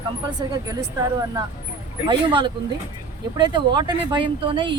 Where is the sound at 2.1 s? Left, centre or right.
Centre.